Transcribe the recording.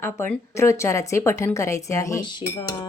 आपण मंत्रोच्चाराचे पठण करायचे आहे. शिवाय.